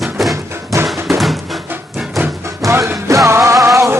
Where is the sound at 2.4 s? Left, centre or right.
Right.